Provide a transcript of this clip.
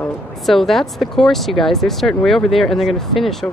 So that's the course, you guys. They're starting way over there and they're going to finish over.